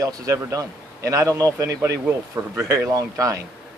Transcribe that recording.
Else has ever done. And I don't know if anybody will for a very long time.